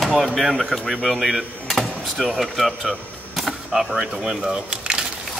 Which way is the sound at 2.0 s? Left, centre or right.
Centre.